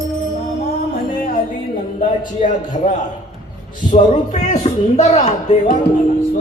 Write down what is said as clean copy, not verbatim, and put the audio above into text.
मामा म्हणे आली नंदाची या घरा, स्वरूपे सुंदरा देवांगना.